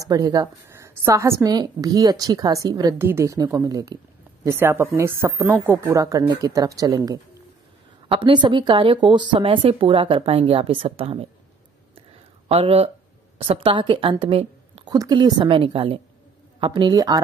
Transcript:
बढ़ेगा, साहस में भी अच्छी खासी वृद्धि देखने को मिलेगी, जिससे आप अपने सपनों को पूरा करने की तरफ चलेंगे। अपने सभी कार्य को समय से पूरा कर पाएंगे आप इस सप्ताह में। और सप्ताह के अंत में खुद के लिए समय निकालें, अपने लिए आराम।